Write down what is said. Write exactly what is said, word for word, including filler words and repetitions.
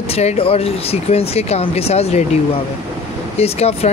Thread और sequence के काम के साथ रेडी हुआ है। इसका फ्रंट।